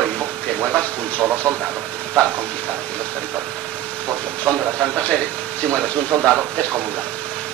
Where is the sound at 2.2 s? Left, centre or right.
Left.